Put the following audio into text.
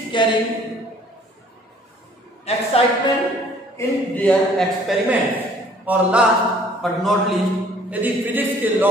Carrying excitement in their experiments. और last but not least, यदि physics के law